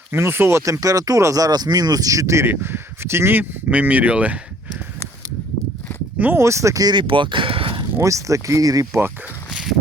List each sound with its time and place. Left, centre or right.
0.1 s speech: right
0.6 s speech: right
3.7 s speech: centre
6.1 s speech: right
6.4 s speech: right
6.8 s speech: right
7.9 s speech: right